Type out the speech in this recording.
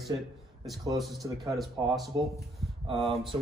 It as close as to the cut as possible. So.